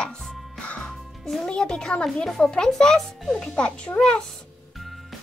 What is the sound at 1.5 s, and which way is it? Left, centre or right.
A child's voice, centre.